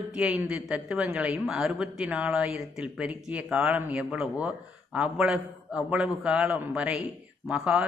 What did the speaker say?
105 தத்துவங்களையும் 64,000 பெருக்கிய காலம் எவ்வளவோ அவ்வளவு காலம் வரை மகா.